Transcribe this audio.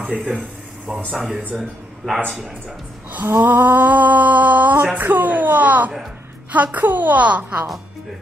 可以更往上延伸，拉起来这样子。哦，酷哦，好酷哦，好。对。